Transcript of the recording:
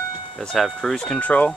It does have cruise control.